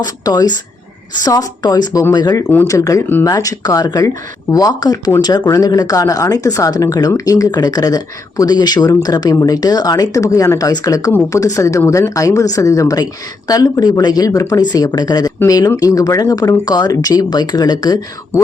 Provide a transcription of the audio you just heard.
Toys, soft toys பொம்மைகள், ஊஞ்சல்கள், magic கார்கள், Walker போன்ற குழந்தைகளுக்கான அனைத்து சாதனங்களும் இங்கு கிடைக்கிறது. புதிய ஷோரூம் திறப்பை முன்னிட்டு அனைத்து வகையான டாய்ஸ்களுக்கும் 30% முதல் 50% வரை தள்ளுபடி விலையில் விற்பனை செய்யப்படுகிறது. மேலும் இங்கு வழங்கப்படும் கார், ஜீப், பைக்குகளுக்கு.